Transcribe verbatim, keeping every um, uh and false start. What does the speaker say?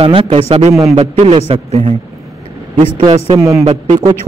ना कैसा भी मोमबत्ती ले सकते हैं। इस तरह से मोमबत्ती को।